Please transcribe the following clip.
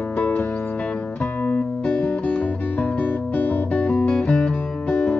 (no speech)